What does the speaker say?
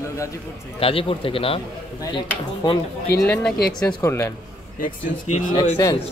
গাজীপুর থেকে না? ফোন কিনলেন নাকি এক্সচেঞ্জ করলেন? এক্সচেঞ্জ।